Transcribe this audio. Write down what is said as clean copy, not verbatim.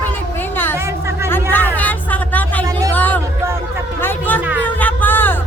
Pilipinas. Ang dahil sa Tatay Digong. May curfew na po.